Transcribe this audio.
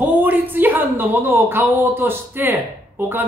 法律違反のものを買おうとしてお金